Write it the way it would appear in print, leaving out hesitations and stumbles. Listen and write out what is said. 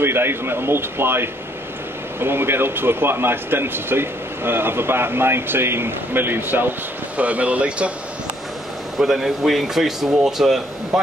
3 days, and it'll multiply, and when we get up to a quite nice density of about 19 million cells per millilitre, but then we increase the water by